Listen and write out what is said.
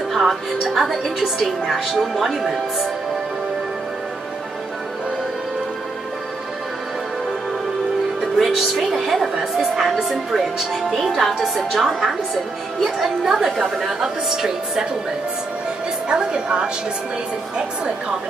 The park to other interesting national monuments. The bridge straight ahead of us is Anderson Bridge, named after Sir John Anderson, yet another governor of the Straits Settlements. This elegant arch displays an excellent combination.